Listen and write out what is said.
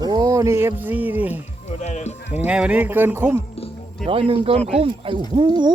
โอ้นี่ FC นี่ เป็นไงวันนี้เกินคุ้ม100เกินคุ้มไอ้โอ้โห